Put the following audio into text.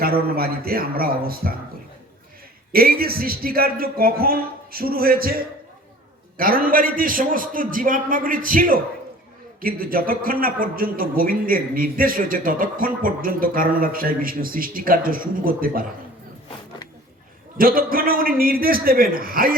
কারণ বাড়িতে আমরা অবস্থান করি। এই যে সৃষ্টিকার্য কখন শুরু হয়েছে? কারণ বাড়িতে সমস্ত জীবাত্মাগুলি ছিল, কিন্তু যতক্ষণ না পর্যন্ত গোবিন্দের নির্দেশ হয়েছে ততক্ষণ পর্যন্ত কারণোদকশায়ী বিষ্ণু সৃষ্টিকার্য শুরু করতে পারে না। যতক্ষণ না উনি নির্দেশ দেবেন, হাই।